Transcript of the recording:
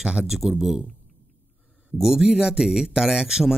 সাহায্য করব। গভীর রাতে তারা একসময়